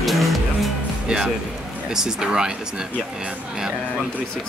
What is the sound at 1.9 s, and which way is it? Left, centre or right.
Speech, centre.